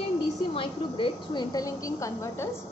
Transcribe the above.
And DC microgrid through interlinking converters.